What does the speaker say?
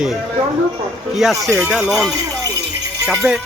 কি আসছে এটা? লঞ্চ চাপবে।